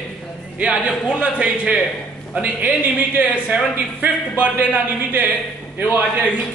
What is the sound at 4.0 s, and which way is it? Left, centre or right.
Speech, right.